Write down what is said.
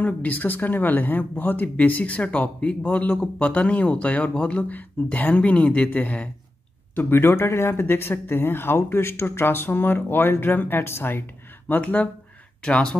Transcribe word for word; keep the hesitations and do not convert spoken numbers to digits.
हम लोग डिस्कस करने वाले हैं बहुत ही बेसिक सा टॉपिक, बहुत लोगों को पता नहीं होता है और बहुत लोग ध्यान भी नहीं देते हैं। तो वीडियो टाइटल यहाँ पे देख सकते हैं, how to store transformer oil drum at site. मतलब ट्रांसफार्मर।